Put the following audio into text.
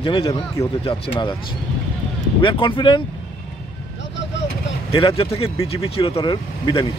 জেনে যাবেন কি হতে যাচ্ছে না যাচ্ছে। We are confident এ রাজ্য থেকে বিজেপি চিরতরের বিদায় নিচ্ছে।